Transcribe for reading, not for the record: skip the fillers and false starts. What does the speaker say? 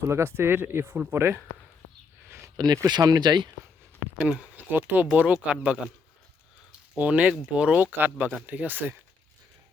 তুলা গাছের এই ফুল পরে। একটু সামনে যাই, কত বড় কাঠবাগান, অনেক বড় কাঠবাগান, ঠিক আছে।